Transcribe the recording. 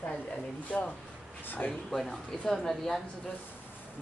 Al Alelito? Sí. Ahí, bueno, eso en realidad nosotros.